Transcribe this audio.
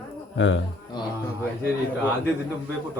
ആ. ശരി, ആദ്യം ഇതിന്റെ മുമ്പേ.